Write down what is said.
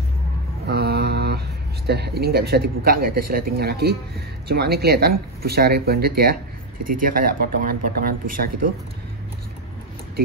Sudah, ini nggak bisa dibuka, nggak ada sletingnya lagi. Cuma ini kelihatan busa rebonded ya. Jadi dia kayak potongan-potongan busa gitu. Di